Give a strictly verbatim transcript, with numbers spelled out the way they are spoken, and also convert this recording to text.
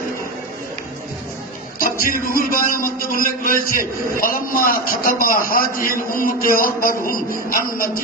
তাফসীর রুহুল বায়ানের মধ্যে উল্লেখ রয়েছে, ফালাম্মা খাতাবা হাযিহিল উম্মতি ওয়া আখবারহুম আন্না।